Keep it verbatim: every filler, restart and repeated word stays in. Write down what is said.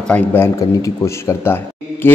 हक़ाइक़ बयान करने की कोशिश करता है। कि।